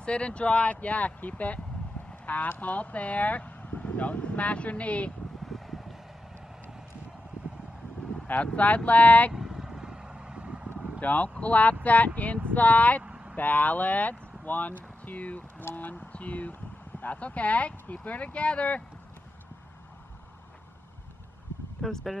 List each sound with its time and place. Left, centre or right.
0.0 s speech: left
5.5 s vehicle: centre
8.5 s speech: left
9.3 s vehicle: centre
11.0 s speech: left
13.0 s vehicle: right
13.4 s speech: left
21.8 s speech: centre